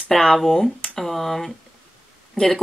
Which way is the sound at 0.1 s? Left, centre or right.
Centre.